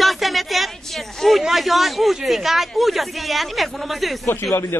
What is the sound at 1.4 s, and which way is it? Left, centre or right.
Speech, centre.